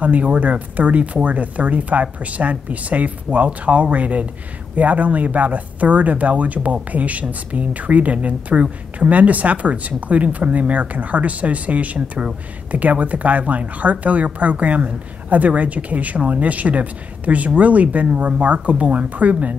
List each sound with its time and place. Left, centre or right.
0.0 s speech: right